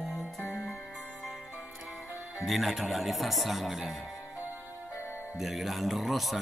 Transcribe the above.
De naturaleza sangre, del gran Rosa.